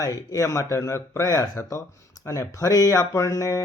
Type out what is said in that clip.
એ માટેનો એક પ્રયાસ હતો. અને ફરી આપણને.